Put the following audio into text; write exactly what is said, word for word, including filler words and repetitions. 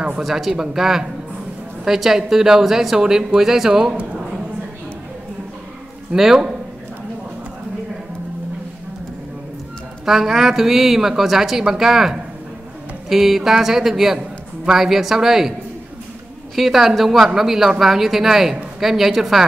Có giá trị bằng k. Thầy chạy từ đầu dãy số đến cuối dãy số. Nếu thằng A thứ i mà có giá trị bằng k thì ta sẽ thực hiện vài việc sau đây. Khi ta ấn dấu ngoặc nó bị lọt vào như thế này, các em nháy chuột phải.